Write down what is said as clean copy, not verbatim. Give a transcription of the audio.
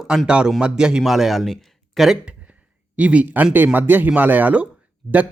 అంటారు మధ్య హిమాలయాల్ని. కరెక్ట్. ఇవి అంటే మధ్య హిమాలయాలు.